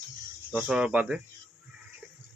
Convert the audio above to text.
দশহরার বাদে।